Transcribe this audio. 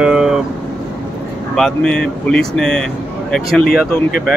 बाद में पुलिस ने एक्शन लिया तो उनके बैग।